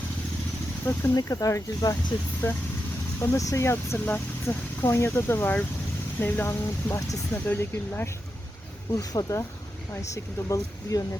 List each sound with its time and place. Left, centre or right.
1.1 s speech: left
2.4 s speech: left
6.5 s speech: left
9.0 s speech: left